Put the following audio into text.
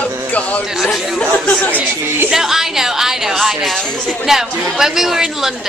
God. That was so cheesy. No, I know, I know, I know. No, when we were in London.